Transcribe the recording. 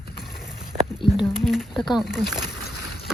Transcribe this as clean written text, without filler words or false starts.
อีกดอกหนึ่ง ตะกล้อง